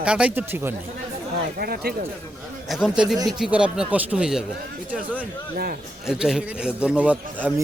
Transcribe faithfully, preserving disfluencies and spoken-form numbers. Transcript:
কাটাই তো ঠিক হয় নাই। হ্যাঁ, কাটা ঠিক আছে। এখন তো এটি বিক্রি করা আপনার কষ্ট হয়ে যাবে। না। যাই হোক, ধন্যবাদ। আমি।